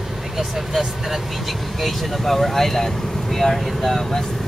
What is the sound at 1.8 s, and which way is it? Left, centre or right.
Speech, centre.